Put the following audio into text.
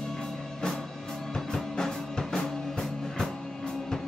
(no speech)